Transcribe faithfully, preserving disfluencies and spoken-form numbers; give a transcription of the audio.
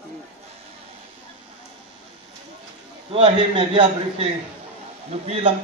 Tua hi media briefing nupi lam.